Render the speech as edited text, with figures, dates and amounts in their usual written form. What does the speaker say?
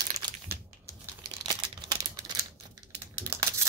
(no speech)